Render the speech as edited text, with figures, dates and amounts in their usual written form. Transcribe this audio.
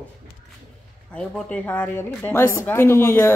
Aí eu botei já a areia ali dentro. Mas esse pequenininho aí.